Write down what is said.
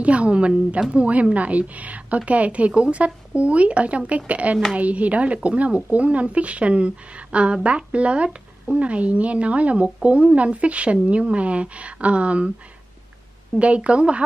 Do mà mình đã mua em này. Ok, thì cuốn sách cuối ở trong cái kệ này thì đó là cũng là một cuốn non-fiction, Bad Blood. Cuốn này nghe nói là một cuốn non-fiction nhưng mà gây cấn và hấp.